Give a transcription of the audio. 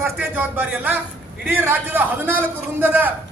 ಅಷ್ಟೇ ಜವಾಬ್ದಾರಿ ಅಲ್ಲ, ಇಡೀ ರಾಜ್ಯದ 14 ವೃಂದದ.